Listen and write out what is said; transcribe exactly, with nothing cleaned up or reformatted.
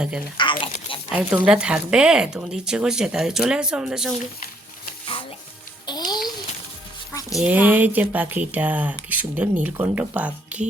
লাগে না। আর তোমরা থাকবে, তোমাদের ইচ্ছে করছে, তাহলে চলে এসো আমাদের সঙ্গে। এই যে পাখিটা, কি সুন্দর নীলকণ্ঠ পাখি।